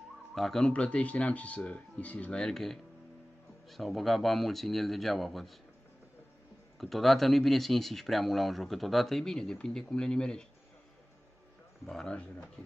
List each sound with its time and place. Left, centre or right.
0.3 s speech: centre
0.7 s speech: centre
2.4 s speech: centre
6.8 s speech: centre